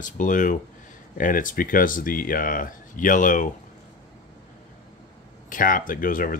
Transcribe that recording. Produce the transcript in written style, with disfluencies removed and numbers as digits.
It's blue, and it's because of the yellow cap that goes over